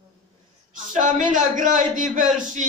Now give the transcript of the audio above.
Și amen agrai di vel și.